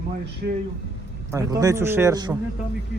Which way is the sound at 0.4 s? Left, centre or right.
Right.